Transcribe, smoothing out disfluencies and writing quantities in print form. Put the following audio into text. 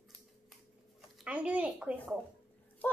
I'm doing it quicker.